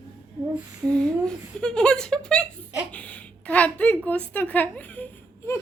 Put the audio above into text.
উফ, মজা পাইছে। খা, তুই গোস্ত খা।